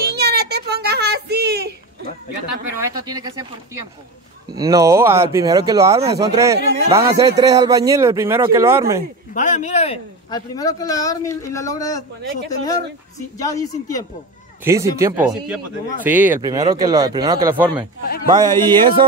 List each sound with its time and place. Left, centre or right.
0.1 s a sound: right
2.7 s a man's voice: centre
9.3 s speech: left
13.4 s speech: centre
14.6 s a man's voice: centre